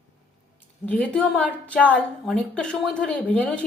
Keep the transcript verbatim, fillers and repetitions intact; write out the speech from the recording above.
যেহেতু আমার চাল অনেকটা সময় ধরে ভেজানো ছিল।